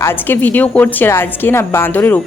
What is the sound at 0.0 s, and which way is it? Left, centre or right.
Speech, left.